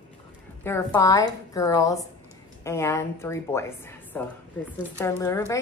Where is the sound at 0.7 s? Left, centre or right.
Centre.